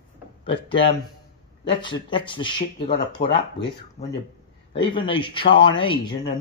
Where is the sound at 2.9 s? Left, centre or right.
Left.